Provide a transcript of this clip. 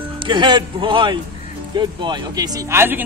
Good boy. Good boy. Okay, see, as you can